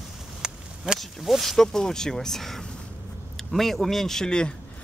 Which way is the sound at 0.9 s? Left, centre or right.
Centre.